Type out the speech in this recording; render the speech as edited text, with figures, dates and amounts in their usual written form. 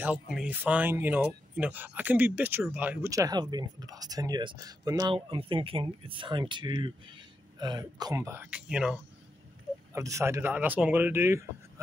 Helped me, fine, you know, I can be bitter about it, which I have been for the past 10 years, but now I'm thinking it's time to come back. I've decided that that's what I'm going to do.